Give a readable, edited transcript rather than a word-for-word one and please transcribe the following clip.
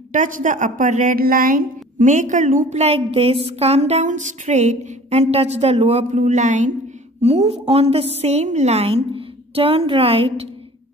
Touch the upper red line, make a loop like this, come down straight and touch the lower blue line. Move on the same line, turn right.